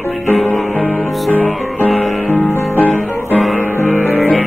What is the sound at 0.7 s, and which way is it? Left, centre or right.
Music, left.